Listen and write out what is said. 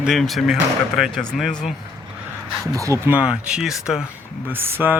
Дивимося, міганка третя знизу. Вихлопна чиста, без сажі.